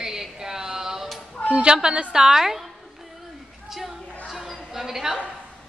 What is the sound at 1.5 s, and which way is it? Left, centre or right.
A woman's voice, centre.